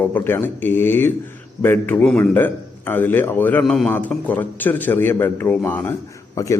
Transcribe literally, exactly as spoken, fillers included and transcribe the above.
പ്രോപ്പർട്ടിയാണ്. ഏഴ് ബെഡ്റൂം ഉണ്ട്. അതിൽ ഒരെണ്ണം മാത്രം കുറച്ചൊരു ചെറിയ ബെഡ്റൂമാണ്. ബാക്കി.